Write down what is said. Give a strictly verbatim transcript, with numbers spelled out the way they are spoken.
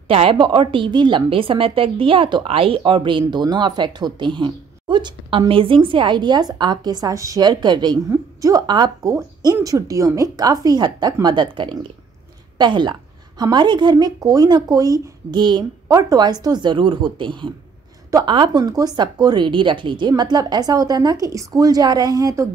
Tab और TV लंबे समय तक दिया तो आई और ब्रेन दोनों अफेक्ट होते हैं। कुछ अमेजिंग से आइडियाज़ आपके साथ शेयर कर रही हूँ जो आपको इन छुट्टियों में काफ़ी हद तक मदद करेंगे। पहला, हमारे घर में कोई ना कोई गेम और टॉयज़ तो ज़रूर होते हैं, तो आप उनको सबको रेडी रख लीजिए। मतलब ऐसा होता है ना कि स्कूल जा रहे हैं तो।